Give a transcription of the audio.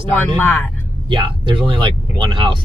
One lot. Yeah, there's only like one house.